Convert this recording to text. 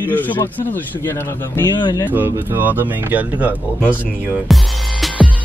Yürüyüşe baksanıza şu gelen adam. Niye öyle? Tövbe tövbe, adam engelli galiba. Nasıl niye öyle?